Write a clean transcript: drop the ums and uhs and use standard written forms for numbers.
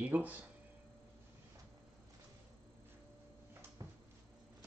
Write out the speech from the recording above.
Eagles.